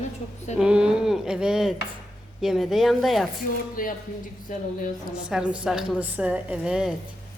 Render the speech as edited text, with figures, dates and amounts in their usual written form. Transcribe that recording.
Çok güzel oluyor. Evet. Yemede yanda yat. Yoğurtlu yapınca güzel oluyor salatası. Sarımsaklısı, evet.